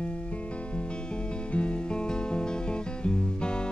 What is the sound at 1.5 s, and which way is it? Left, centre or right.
Music, left.